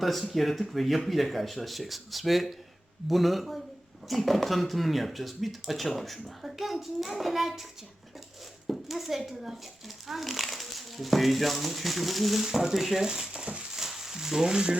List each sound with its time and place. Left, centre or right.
0.0 s speech: centre
8.7 s speech: centre
13.7 s a sound: centre